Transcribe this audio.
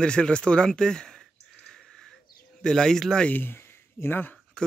Es el restaurante de la isla y nada.